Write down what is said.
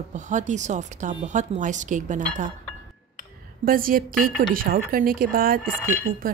बहुत ही सॉफ्ट था, बहुत मॉइस्ट केक बना था। बस ये अब केक को डिश आउट करने के बाद इसके ऊपर।